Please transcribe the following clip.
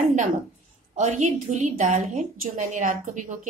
नमक। और ये धुली दाल है जो मैंने रात को भिगो के।